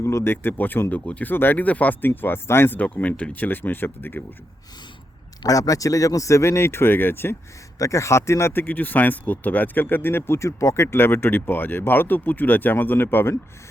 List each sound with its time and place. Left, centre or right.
0.0 s speech: left
1.3 s speech: left
2.7 s speech: left
5.5 s speech: left
7.8 s speech: left
8.5 s speech: left
10.9 s speech: left